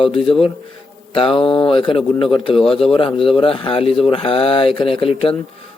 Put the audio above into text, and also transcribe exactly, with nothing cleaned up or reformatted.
দুই জবর তাও, এখানে গুণ্য করতে হবে। অ জবর, হামজা জবর, হা আলি জবর হা, এখানে একালিফ টান।